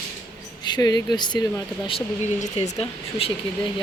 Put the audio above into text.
Şöyle gösteriyorum arkadaşlar. Bu birinci tezgah. Şu şekilde.